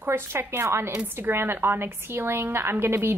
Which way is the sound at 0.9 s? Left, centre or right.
Right.